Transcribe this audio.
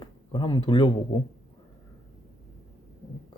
그걸 한번 돌려보고.